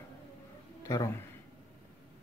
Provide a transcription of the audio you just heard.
Terong.